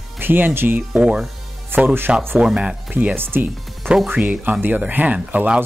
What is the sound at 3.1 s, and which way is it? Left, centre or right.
Speech, right.